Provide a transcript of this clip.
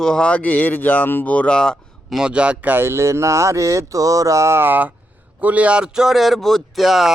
সোহাগীর জাম্বুরা মজা কাইলে না রে তোরা, কুলিয়ার চরের বুত্যা।